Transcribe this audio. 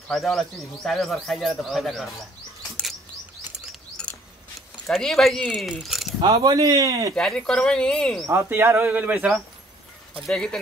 फायदा वाला चीज हिसाबे भर खाई जाला तो फायदा करला। काजी भाईजी। हाँ बोली। तैयारी करबै नी? हाँ तैयार हो गेल भाई साहब। देखी।